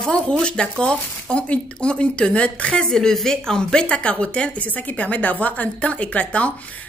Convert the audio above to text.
Rouges, d'accord, ont une teneur très élevée en bêta-carotène et c'est ça qui permet d'avoir un teint éclatant.